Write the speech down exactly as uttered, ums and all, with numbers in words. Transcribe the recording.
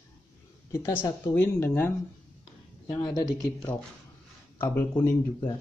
Kita satuin dengan yang ada di kiprok, kabel kuning juga.